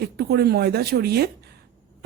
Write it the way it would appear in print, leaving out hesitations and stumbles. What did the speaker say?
একটু করে ময়দা ছড়িয়ে।